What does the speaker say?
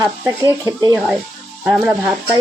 ভাতটাকে খেতেই হয়, আর আমরা ভাতটাই।